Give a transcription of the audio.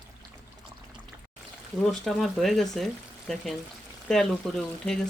Roast আমার হয়ে গেছে, দেখেন তেল উপরে উঠে গেছে।